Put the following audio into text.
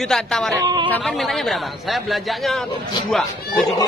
Juta tawarnya. Sampai mintanya berapa? Saya belanjanya 72. 72.